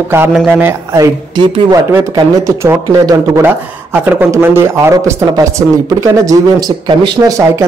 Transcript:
కారణంగానే టీపీఓ అటువైపు కన్నెత్తి చూడట్లేదు అంటూ కూడా అక్కడ కొంతమంది ఆరోపిస్తున్న పరిస్థితి. ఇప్పటికైనా జీవీఎంసీ కమిషనర్ సాయికాంత్.